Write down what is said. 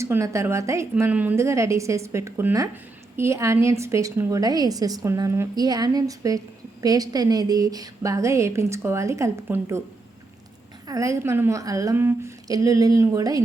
వేసుకున్న తర్వాత మనం ముందుగా రెడీ చేసి పెట్టుకున్న ఈ ఆనియన్స్ పేస్ట్ని కూడా వేసేసుకున్నాను. ఈ ఆనియన్స్ పేస్ట్ అనేది బాగా వేపించుకోవాలి కలుపుకుంటూ. అలాగే మనము అల్లం వెల్లుల్లిని కూడా.